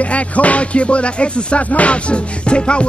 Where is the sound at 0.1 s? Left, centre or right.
Left.